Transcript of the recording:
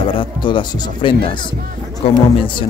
Verdad, todas sus ofrendas. Como mencioné.